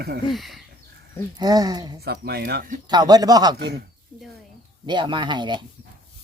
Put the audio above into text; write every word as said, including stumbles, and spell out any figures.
เฮ้ย สับใหม่เนาะ ข้าวเบิดแล้วบ่ข้าวกิน โดย เดี๋ยวเอามาให้เลย